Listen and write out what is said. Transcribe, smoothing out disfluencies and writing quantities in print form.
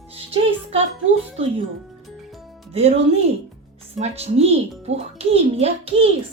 Ще й з капустою. Деруни смачні, пухкі, м'які.